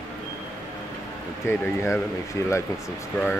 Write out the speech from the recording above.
Okay, there you have it. Make sure you like and subscribe.